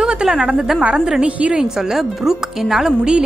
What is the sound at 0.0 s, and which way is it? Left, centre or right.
A woman's voice, centre.